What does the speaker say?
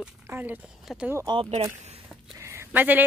Olha, tá tendo obra. Mas ele